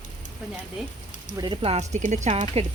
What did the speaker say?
അപ്പോൾ ഞാൻ ഇവിടെ ഒരു പ്ലാസ്റ്റിക്കിന്റെ ചാക്ക്.